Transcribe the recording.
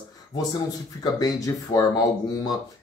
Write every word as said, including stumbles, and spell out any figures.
Você não fica bem de forma alguma.